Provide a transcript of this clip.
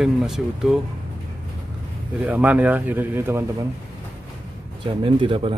Masih utuh, jadi aman ya unit ini teman-teman. Jamin tidak pernah.